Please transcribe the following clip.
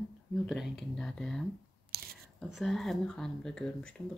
Nude rəngindədir. Və həmin xanımda görmüşdüm. Bu